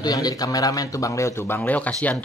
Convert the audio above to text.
Tuh yang jadi kameramen tuh Bang Leo tuh. Bang Leo kasihan.